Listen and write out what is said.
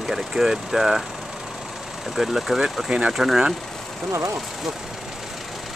Get a good look of it. Okay, now turn around. Turn around. Look.